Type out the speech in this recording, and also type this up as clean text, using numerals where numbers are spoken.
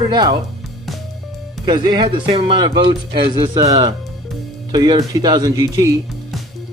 Out because it had the same amount of votes as this Toyota 2000 GT.